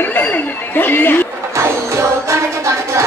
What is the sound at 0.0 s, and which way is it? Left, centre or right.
Chatter, left.